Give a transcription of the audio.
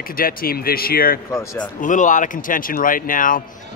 Cadet team this year. Close, yeah. A little out of contention right now.